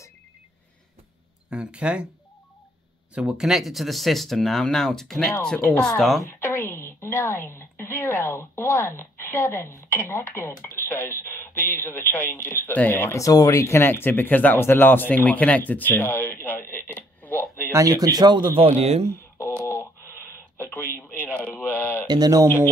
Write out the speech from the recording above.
Okay. So we'll connect it to the system now. Now to connect to Allstar. 5 3 9 0 1 7 connected. It says these are the changes that there you are. It's already connected because that was the last thing we connected to. Show, you know, what the and you control the volume or agree, you know, in the normal